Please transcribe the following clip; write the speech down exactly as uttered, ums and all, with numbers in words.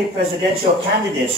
Presidential candidates.